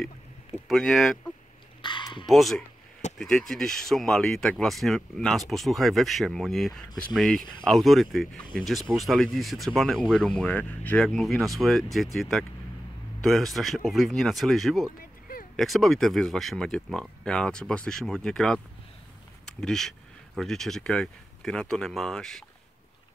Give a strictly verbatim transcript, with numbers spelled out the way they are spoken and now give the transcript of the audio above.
Úplně bozy. Ty děti, když jsou malí, tak vlastně nás poslouchají ve všem. Oni, my jsme jejich autority. Jenže spousta lidí si třeba neuvědomuje, že jak mluví na svoje děti, tak to je strašně ovlivní na celý život. Jak se bavíte vy s vašima dětma? Já třeba slyším hodněkrát, když rodiče říkají, ty na to nemáš,